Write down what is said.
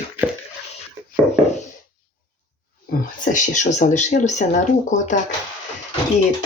О, це ще що залишилося на руку отак. І